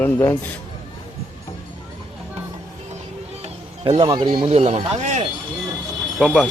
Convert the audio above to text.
Branch వెళ్దాం అక్కడికి, ముందుకు వెళ్దామా? పంపా.